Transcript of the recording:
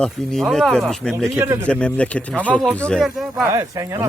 Bir nimet vermiş memleketimize. Memleketimiz çok Tamam olduğum güzel. yerde bak. Hayır sen yana.